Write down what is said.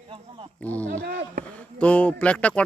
তো ফ্ল্যাগটা।